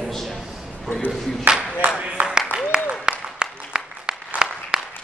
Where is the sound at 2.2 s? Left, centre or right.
Right.